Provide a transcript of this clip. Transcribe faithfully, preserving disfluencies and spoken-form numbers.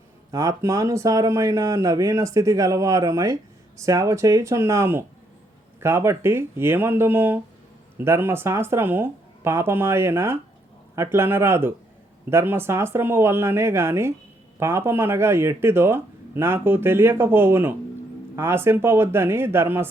ఆత్మానుసారమైన నవీన స్థితి గలవారమై సేవ చేయుచున్నాము. కాబట్టి ఏమందుము? ధర్మశాస్త్రము పాపమాయెనా? అట్లనరాదు. ధర్మశాస్త్రము వలననే గాని పాపమనగా ఎట్టిదో నాకు తెలియకపోవును. ఆశింపవద్దని ధర్మ.